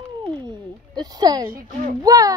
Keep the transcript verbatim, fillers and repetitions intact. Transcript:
It says, wow.